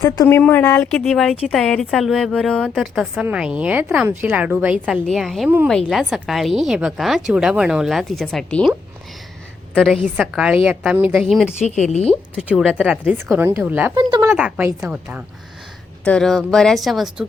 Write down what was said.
तर तुम्ही म्हणाल की दिवाळीची तयारी चालू आहे बरं, तर तसं नाही आहे. तर आमची लाडूबाई चालली आहे मुंबईला सकाळी. हे बघा, चिवडा बनवला तिच्यासाठी. तर ही सकाळी आता मी दही मिरची केली. तो चिवडा तर रात्रीच करून ठेवला, पण तुम्हाला दाखवायचा होता. तर बऱ्याचशा वस्तू.